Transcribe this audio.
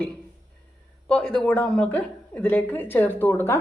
അപ്പോൾ ഇതുകൂടെ നമുക്ക് ഇതിലേക്ക് ചേർത്ത് കൊടുക്കാം.